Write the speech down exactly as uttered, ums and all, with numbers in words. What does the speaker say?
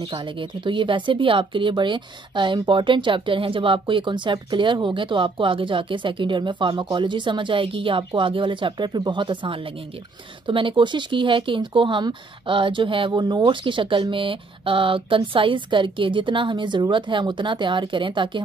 निकाले गए थे। तो ये वैसे भी आपके लिए बड़े इंपॉर्टेंट चैप्टर हैं। जब आपको ये कॉन्सेप्ट क्लियर हो गए तो आपको आगे जाके सेकेंड ईयर में फार्माकोलॉजी समझ आएगी या आपको आगे वाले चैप्टर फिर बहुत आसान लगेंगे। तो मैंने कोशिश की है कि इनको हम जो है वो नोट्स की शक्ल में कंसाइज करके जितना हमें ज़रूरत है हम उतना तैयार करें ताकि।